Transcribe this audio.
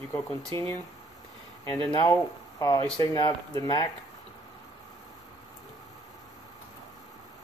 You go continue, and then now it's setting up the Mac.